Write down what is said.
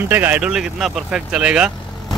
Hydraulic इतना perfect चलेगा।